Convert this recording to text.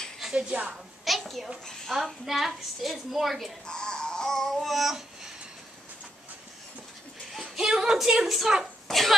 Good job. Thank you. Up next is Morgan. Oh. Hey, don't do this one.